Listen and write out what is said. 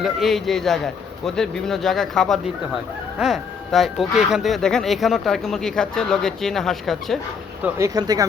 এই যে জায়গায় ওদের বিভিন্ন জায়গায় খাবার দিতে হয়, হ্যাঁ। তাই ওকে এখান থেকে দেখেন, এখানেও টার্কি মুরগি খাচ্ছে, লগে চীনা হাঁস খাচ্ছে। তো এখান থেকে।